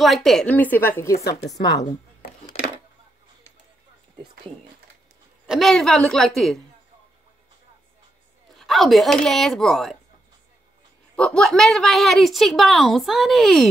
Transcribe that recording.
Like that. Let me see if I can get something smaller. This pen. Imagine if I look like this. I would be an ugly ass broad. But what? Imagine if I had these cheekbones, honey.